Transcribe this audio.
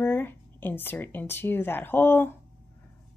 Insert into that hole.